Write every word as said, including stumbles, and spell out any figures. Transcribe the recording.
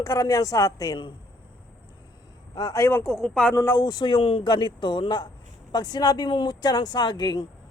Karamihan sa atin, uh, aywan ko kung paano nauso yung ganito na pag sinabi mo mutya ng saging,